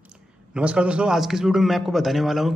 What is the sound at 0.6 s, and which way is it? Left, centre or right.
A man's voice, centre.